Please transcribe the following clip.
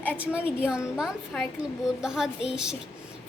Açma videomdan farklı bu, daha değişik.